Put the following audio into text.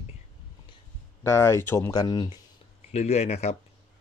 ได้ชมกัน เรื่อยๆนะครับ